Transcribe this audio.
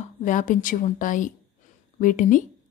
వ్యాపించి ఉంటాయి. వీటిని